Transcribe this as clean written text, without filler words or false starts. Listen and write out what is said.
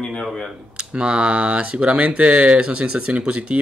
Nero-verdi? Ma sicuramente sono sensazioni positive.